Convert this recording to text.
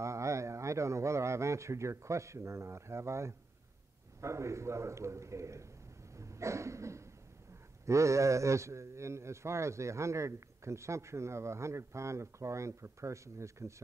I don't know whether I've answered your question or not, have I? Probably as well as one can. Yeah, as far as the consumption of 100 pounds of chlorine per person is concerned.